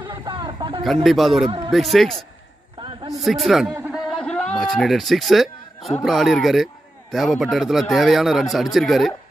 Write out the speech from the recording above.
கண்டிப்பாக அது ஒரு big six. 6 run, much needed 6. சூப்பராக ஆடி இருக்காரு. தேவைப்பட்ட இடத்துல தேவையான ரன்ஸ் அடிச்சிருக்காரு.